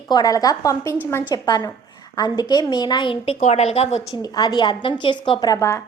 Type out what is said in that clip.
కోడలుగా పంపించమని చెప్పాను. అందుకే మీనా ఇంటి కోడలుగా వచ్చింది. అది అర్థం చేసుకో ప్రభా.